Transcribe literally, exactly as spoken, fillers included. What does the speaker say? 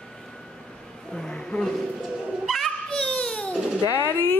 Daddy. Daddy?